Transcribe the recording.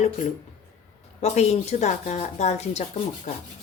యాలకులు, 1 ఇంచు దాకా దాల్చిన చెక్క ముక్క.